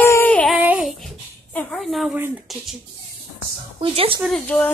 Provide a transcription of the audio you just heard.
Hey, and right now we're in the kitchen. We just finished doing.